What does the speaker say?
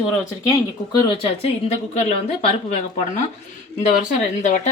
ஊற வச்சுருக்கேன். இங்கே குக்கர் வச்சாச்சு. இந்த குக்கரில் வந்து பருப்பு வேக போடணும். இந்த வருஷம் இந்த வட்டம்.